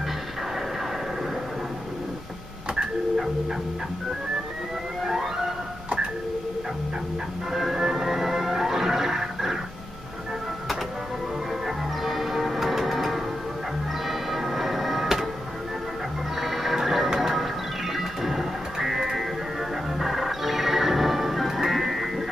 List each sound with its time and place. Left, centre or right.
5.0 s music: centre
7.5 s music: centre
11.6 s music: centre
14.0 s tick-tock: centre
16.3 s music: centre
20.0 s music: centre